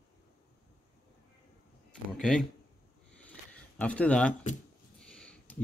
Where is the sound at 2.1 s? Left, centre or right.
Centre.